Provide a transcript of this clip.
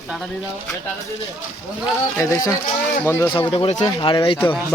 এই দেখছো বন্ধুরা সব উঠে পড়েছে। আর এই তো।